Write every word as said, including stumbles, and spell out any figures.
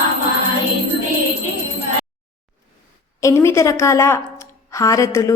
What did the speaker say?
మా ఇంటికి. ఎనిమిది రకాల హారతులు.